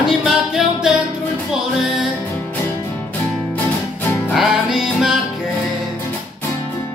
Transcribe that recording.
Anima che ho dentro il cuore, anima che.